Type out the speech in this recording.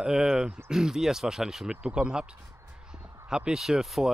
Wie ihr es wahrscheinlich schon mitbekommen habt, habe ich vor